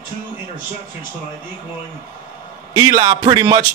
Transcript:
Two interceptions tonight, equaling Eli pretty much